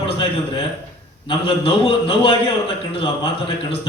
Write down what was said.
ಪಡಿಸ್ತಾ ಇದೆ ಅಂದ್ರೆ ನಮ್ಗೆ ನೋವಾಗಿ ಅವ್ರನ್ನ ಅವ್ರ ಮಾತನ್ನ ಖಂಡಿಸ್ತಾ.